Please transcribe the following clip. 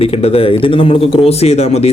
അടിക്കേണ്ടത്. ഇതിന് നമ്മൾക്ക് ക്രോസ് ചെയ്താൽ മതി.